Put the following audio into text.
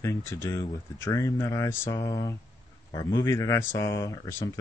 To do with the dream that I saw or a movie that I saw or something.